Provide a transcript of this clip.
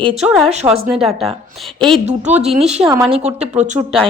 এঁচোড় আর সজনে ডাঁটা, এই দুটো জিনিসই আমানি করতে প্রচুর টাইম।